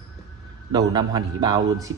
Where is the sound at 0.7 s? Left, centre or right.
Centre.